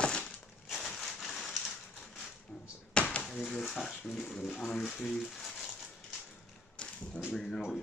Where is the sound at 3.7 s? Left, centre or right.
Centre.